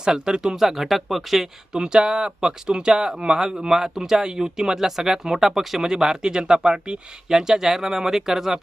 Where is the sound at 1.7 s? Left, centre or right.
Right.